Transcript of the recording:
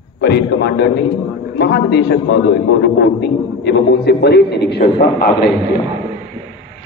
Parade commander ने महानिदेशक महोदय को रिपोर्ट दी एवं उनसे परेड निरीक्षण का आग्रह किया।